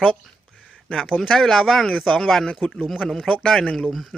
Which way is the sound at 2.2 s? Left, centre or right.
Centre.